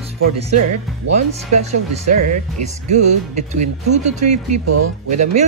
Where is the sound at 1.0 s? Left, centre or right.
Right.